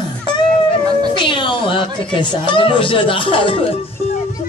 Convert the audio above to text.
Piu, hakka kasa, muja da.